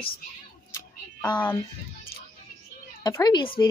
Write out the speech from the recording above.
A previous video.